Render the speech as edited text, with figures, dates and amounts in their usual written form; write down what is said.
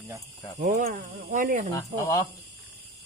ครับ โอ้ อ้อยนี่หัน เอา